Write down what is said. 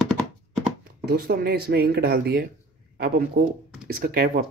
दोस्तों हमने इसमें इंक डाल दी है। अब हमको इसका कैप वापस।